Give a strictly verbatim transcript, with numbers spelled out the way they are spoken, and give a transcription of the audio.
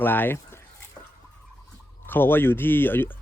หลาย เขาบอกว่าอยู่ที่อยุ